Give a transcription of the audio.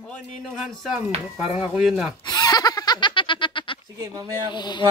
Oh, Ninong Handsome. Parang ako yun ah. Sige, mamaya ako kukuha.